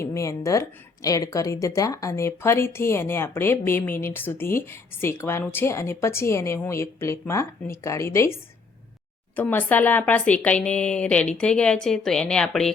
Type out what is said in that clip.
મેં અંદર એડ કરી દીધા અને ફરીથી એને આપણે 2 મિનિટ સુધી શેકવાનું છે અને પછી એને હું એક પ્લેટમાં નીકાળી દઈશ. તો મસાલા આપણા શેકાઈને રેડી થઈ ગયા છે, તો એને આપણે